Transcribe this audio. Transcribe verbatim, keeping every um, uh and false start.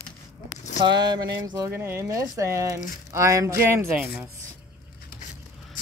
Hi, my name's Logan Amos, and I am James Amos.